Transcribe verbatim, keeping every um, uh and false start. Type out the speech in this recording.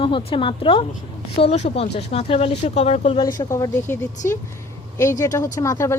হচ্ছে মাত্র ষোলোশো পঞ্চাশ। মাথার বালিশের কভার, কোল বালিশের কভার দেখিয়ে দিচ্ছি। এই যেটা হচ্ছে মাথার বালিশ।